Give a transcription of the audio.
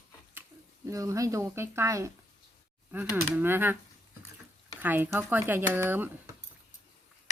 ลืมให้ดูใกล้ๆเห็นไหมฮะ ไข่เขาก็จะเยิ้ม